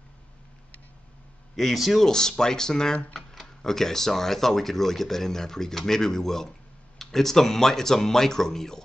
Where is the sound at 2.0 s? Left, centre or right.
Centre.